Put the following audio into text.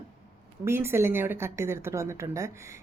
Beans എല്ലാം ഞാൻ ഇവിടെ കട്ട് ചെയ്തെടുത്തിട്ട് വന്നിട്ടുണ്ട്.